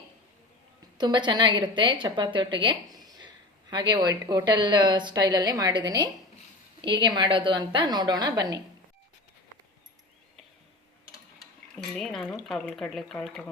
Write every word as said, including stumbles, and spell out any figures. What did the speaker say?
ತುಂಬ ಚೆನ್ನಾಗಿರುತ್ತೆ ಚಪಾತಿ ಒಟ್ಟಿಗೆ. ಹಾಗೆ ಹೋಟೆಲ್ ಸ್ಟೈಲಲ್ಲಿ ಮಾಡಿದ್ದೀನಿ. ಹೀಗೆ ಮಾಡೋದು ಅಂತ ನೋಡೋಣ ಬನ್ನಿ. ಇಲ್ಲಿ ನಾನು ಕಾಬೂಲ್ ಕಡಲೆಕಾಳು ತಗೊಂಡು.